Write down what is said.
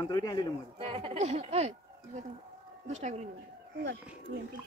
10 টাকা করে নিবেন।